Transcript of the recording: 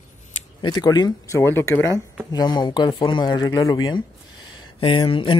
Este colín se ha vuelto a quebrar. Ya vamos a buscar la forma de arreglarlo bien. En